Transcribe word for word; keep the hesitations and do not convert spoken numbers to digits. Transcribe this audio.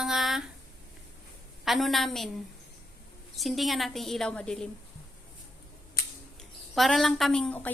Mga ano namin. Sindingan natin ilaw, madilim. Para lang kaming okay.